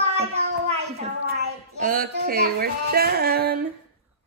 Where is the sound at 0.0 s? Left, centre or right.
Centre.